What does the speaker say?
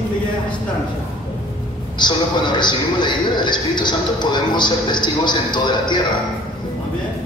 되게 하신다는 것이에요. Solo cuando recibimos la ayuda del Espíritu Santo podemos ser testigos en toda la tierra. 아멘.